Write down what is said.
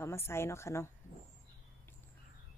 เอามาใส่เนาะค่ะเนาะ